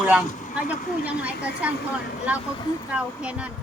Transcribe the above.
ยัง เขาจะพูดยังไงก็ช่างทอนเราก็คือเก่าแค่นั้น